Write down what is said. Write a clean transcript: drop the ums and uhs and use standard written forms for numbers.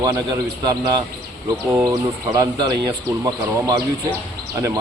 નવાનગર વિસ્તારના લોકોનું સ્થળાંતર અહીંયા સ્કૂલમાં કરવામાં આવ્યું છે અને.